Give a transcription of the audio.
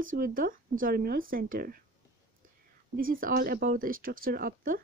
With the germinal center. This is all about the structure of the